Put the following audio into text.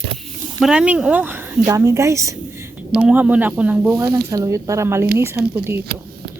Maraming, oh, ang dami guys. Manguha muna ako ng bunga ng saluyot para malinisan ko dito.